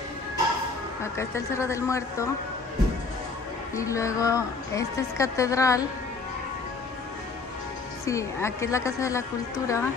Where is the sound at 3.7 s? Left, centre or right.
Centre.